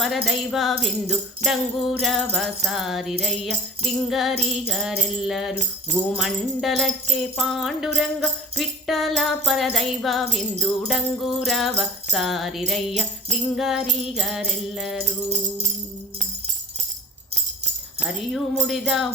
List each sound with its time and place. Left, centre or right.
0.0 s music: centre
15.3 s music: right
18.0 s music: centre